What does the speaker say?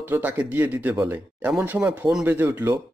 তাকে দিয়ে দিতে বলে। এমন সময় ফোন বেজে উঠল।